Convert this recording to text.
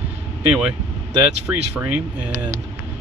Anyway, that's freeze frame, and